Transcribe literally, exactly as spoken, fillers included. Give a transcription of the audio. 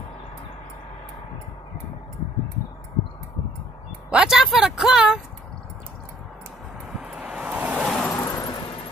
Watch out for the car.